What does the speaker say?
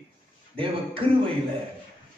தேவ கிருபையில.